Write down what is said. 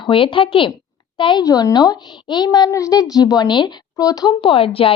হয়ে থাকে। তাই জন্য এই মানুষদের জীবনের প্রথম পর্যায়ে।